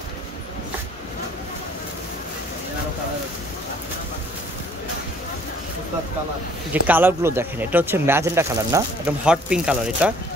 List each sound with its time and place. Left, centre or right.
6.7 s speech: centre